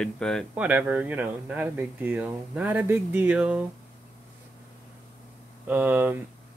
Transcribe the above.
But whatever, you know, not a big deal. Not a big deal.